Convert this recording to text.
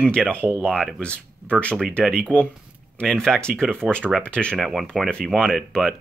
Didn't get a whole lot. It was virtually dead equal. In fact, he could have forced a repetition at one point if he wanted, but